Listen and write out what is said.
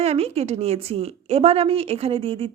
আমি কেটে নিয়েছি। এবার আমি এখানে দিয়ে দিচ্ছি।